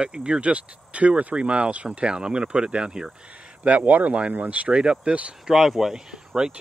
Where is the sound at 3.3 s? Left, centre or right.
Right.